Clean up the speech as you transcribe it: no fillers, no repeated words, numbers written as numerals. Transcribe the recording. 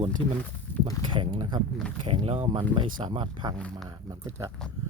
วนที่มันแข็งนะครับ มันแข็งแล้วมันไม่สามารถพังมา มันก็จะ